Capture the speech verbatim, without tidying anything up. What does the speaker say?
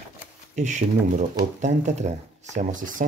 Esce il numero ottantatré, siamo a sessanta.